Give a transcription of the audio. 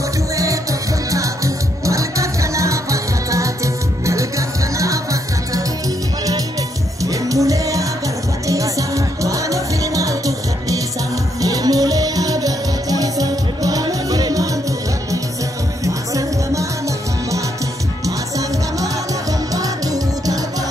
Du'ee tokko taatu wal gaggalaafa taate, wal gaggalaafa taate. Emulee agarbachiisa waan ofii maaltu gadhiisa. Emulee agarbachiisa waan ofii maaltu gadhiisa. Maasaan gamaa lafan baatu, maasaan gamaa lafan baatu.